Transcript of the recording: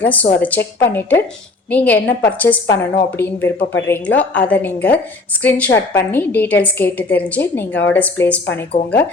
So அதை check பண்ணிவிட்டு நீங்கள் என்ன பர்ச்சேஸ் பண்ணணும் அப்படின்னு விருப்பப்படுறீங்களோ அதை நீங்கள் ஸ்க்ரீன்ஷாட் பண்ணி டீட்டெயில்ஸ் கேட்டு தெரிஞ்சு நீங்கள் ஆர்டர்ஸ் ப்ளேஸ் பண்ணிக்கோங்க.